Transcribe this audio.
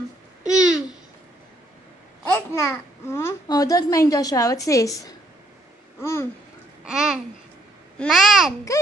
Mm. It's not mm. Oh, don't mind Joshua. What's this? Mm. And man.